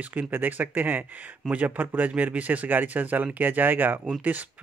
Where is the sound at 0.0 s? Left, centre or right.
Right.